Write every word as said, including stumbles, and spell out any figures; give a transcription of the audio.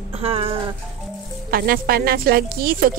Ha, panas-panas lagi. So.